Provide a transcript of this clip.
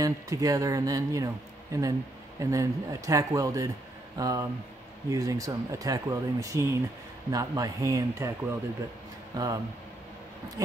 Together, and then, you know, and then tack welded using some tack welding machine, not my hand tack welded, but.